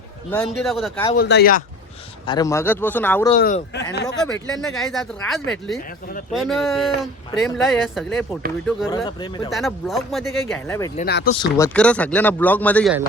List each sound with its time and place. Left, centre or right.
0.3 s speech: centre
1.1 s speech: left
2.2 s speech: centre
3.4 s speech: left
4.2 s speech: centre
9.0 s speech: centre
9.5 s speech: centre
11.0 s speech: left
11.3 s speech: centre